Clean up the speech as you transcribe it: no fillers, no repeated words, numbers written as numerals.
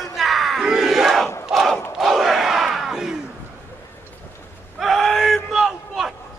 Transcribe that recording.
Ei mau mai!